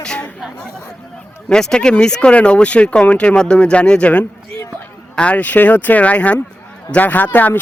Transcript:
ম্যাচটাকে miss করেন অবশ্যই কমেন্টের মাধ্যমে জানিয়ে যাবেন। আর সে হচ্ছে রায়হান, যার হাতে আমি।